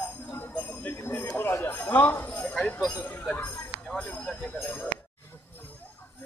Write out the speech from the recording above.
खालीच बसवतील झाले.